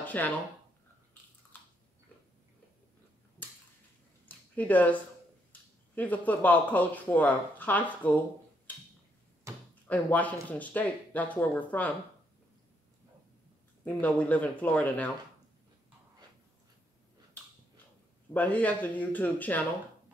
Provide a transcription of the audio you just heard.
Channel. He's a football coach for a high school in Washington State. That's where we're from, even though we live in Florida now. But he has a YouTube channel.